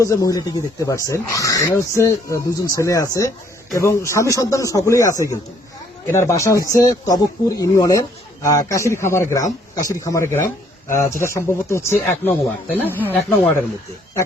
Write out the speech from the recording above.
যে মহিলাটিকে দেখতে পাচ্ছেন, এনার হচ্ছে দুজন ছেলে আছে এবং স্বামী সন্তান সকলেই আছে। কিন্তু এনার বাসা হচ্ছে তবকপুর ইউনিয়নের কাশির খামার গ্রাম, কাশির খামার গ্রাম, যেটা সম্ভবত হচ্ছে ১ নং ওয়ার্ড, তাই না? ১ নং ওয়ার্ডের মধ্যে।